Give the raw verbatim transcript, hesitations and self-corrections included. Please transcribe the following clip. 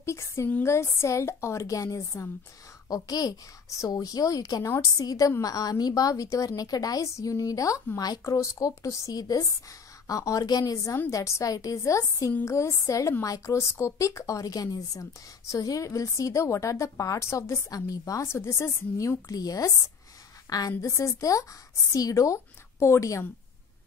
Single-celled organism. Okay, so here you cannot see the amoeba with your naked eyes. You need a microscope to see this uh, organism. That's why it is a single-celled microscopic organism. So here we'll see the what are the parts of this amoeba. So this is nucleus and this is the pseudopodium.